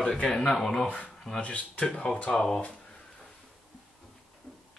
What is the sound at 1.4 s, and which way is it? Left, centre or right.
Speech, left.